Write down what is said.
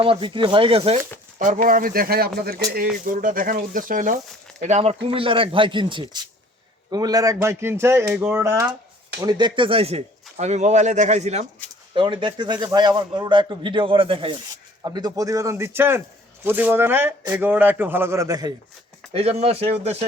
আমার বিক্রি হয়ে গেছে। তারপর আমি দেখাই আপনাদেরকে। এই গরুটা দেখানোর উদ্দেশ্য হলো, এটা আমার কুমিল্লার এক ভাই কিনছে, কুমিল্লার এক ভাই কিনছে এই গরুটা। উনি দেখতে চাইছে, আমি মোবাইলে দেখাইছিলাম, তো উনি দেখতে চাইছে, ভাই আমার গরুটা একটু ভিডিও করে দেখাই, আপনি তো প্রতিবেদন দিচ্ছেন, প্রতিবেদনে এই গরুটা একটু ভালো করে দেখাই, এই জন্য সেই উদ্দেশ্যে।